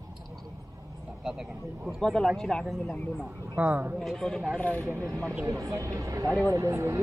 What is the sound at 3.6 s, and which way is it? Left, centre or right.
Speech, right.